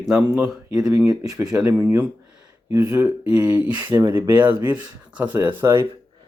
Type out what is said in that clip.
Namlu 7075 alüminyum, yüzü işlemeli beyaz bir kasaya sahip.